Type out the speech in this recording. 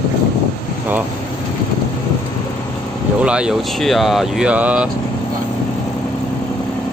好，游来游去啊，鱼儿。